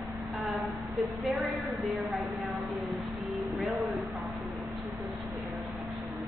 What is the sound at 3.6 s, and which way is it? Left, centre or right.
Speech, centre.